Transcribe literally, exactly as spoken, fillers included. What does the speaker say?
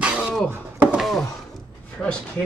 Oh, oh, fresh cake.